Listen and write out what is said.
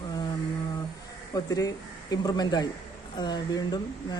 ഒത്തിരി ഇമ്പ്രൂവ്മെന്റായി. വീണ്ടും.